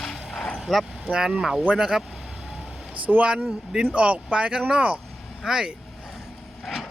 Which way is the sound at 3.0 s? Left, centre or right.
Right.